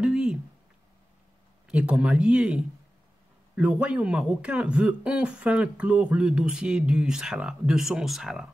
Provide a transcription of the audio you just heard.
Lui. Et comme allié, le royaume marocain veut enfin clore le dossier du Sahara, de son Sahara.